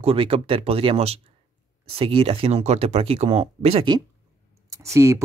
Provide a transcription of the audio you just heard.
Curvicopter podríamos seguir haciendo un corte por aquí, como ¿veis aquí? Si